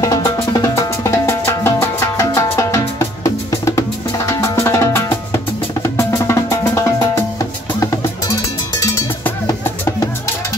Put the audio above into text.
(no speech)